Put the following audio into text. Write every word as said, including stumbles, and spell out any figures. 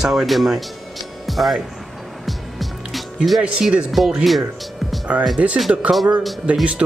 How I did mine. All right, you guys see this bolt here. All right, this is the cover that used to